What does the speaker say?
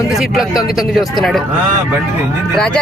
ముందు సీట్లోకి తొంగి తొంగి చూస్తున్నాడు. బండి. రాజా.